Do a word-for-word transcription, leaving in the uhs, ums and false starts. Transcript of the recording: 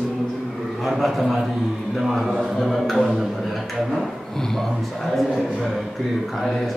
አርባ ተማሪ ለመቀበል ነበር ያቀድነው። በአሁኑ ሰዓት በ grade ከአንደኛ።